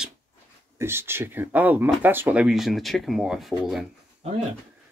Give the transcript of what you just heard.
It's chicken. Oh, that's what they were using the chicken wire for then. Oh yeah.